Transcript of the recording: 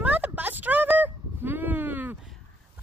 Am I the bus driver?